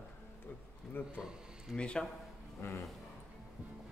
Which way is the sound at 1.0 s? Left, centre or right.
Left.